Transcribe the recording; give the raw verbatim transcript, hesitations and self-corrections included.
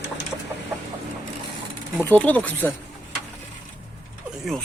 Yumurta oturmadın mı kızım sen? Yok.